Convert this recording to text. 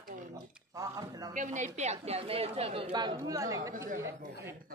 Keu nei piak piak nei chu bang lo leng na ti.